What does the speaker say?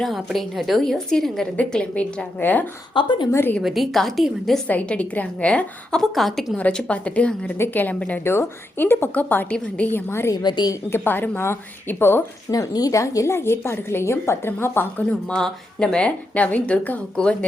அப்படின்னதும் யோசிச்சு அங்கேருந்து கிளம்பிடுறாங்க. அப்போ நம்ம ரேவதி கார்த்தியை வந்து சைட் அடிக்கிறாங்க. அப்போ கார்த்திக் மறைச்சு பார்த்துட்டு அங்கேருந்து கிளம்புனதும் இந்த பக்கம் பாட்டி வந்து, ஏமா ரேவதி இங்கே பாருமா, இப்போ நீ தான் எல்லா ஏற்பாடுகளையும் பத்திரமா பார்க்கணுமா, நம்ம நவீன் துர்காவுக்கு வந்து.